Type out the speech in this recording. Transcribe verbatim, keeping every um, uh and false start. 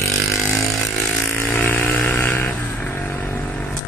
(no speech)